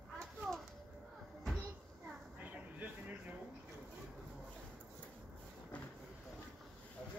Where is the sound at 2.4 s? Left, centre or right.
Right.